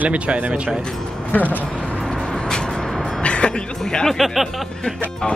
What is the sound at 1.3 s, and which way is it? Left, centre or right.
Speech, left.